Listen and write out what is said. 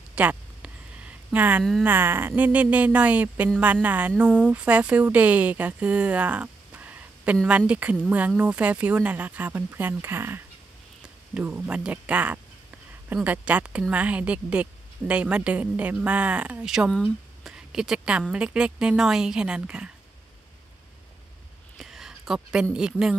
จัดงานนิดๆหน่อยๆ เป็นวัน New Fairfield Day ก็คือเป็นวันที่ขึ้นเมือง New Fairfield นั่นแหละค่ะเพื่อนๆค่ะ ดูบรรยากาศ เพิ่นก็จัดขึ้นมาให้เด็กๆได้มาเดินได้มาชมกิจกรรมเล็กๆน้อยๆแค่นั้นค่ะ ก็เป็นอีกหนึ่ง